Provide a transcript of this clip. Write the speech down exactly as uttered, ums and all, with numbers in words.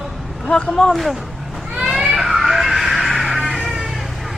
Ha, come on.